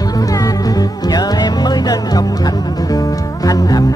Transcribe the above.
Nhờ em mới nên công thành, anh làm.